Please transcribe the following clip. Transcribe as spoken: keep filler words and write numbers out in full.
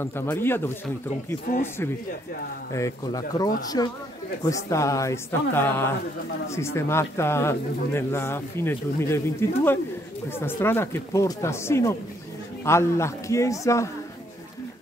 Santa Maria, dove sono i tronchi fossili, eh, con la croce. Questa è stata sistemata nella fine duemilaventidue, questa strada che porta sino alla chiesa.